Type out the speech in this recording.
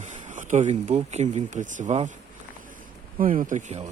Хто він був, ким він працював. Ну і отаке. От.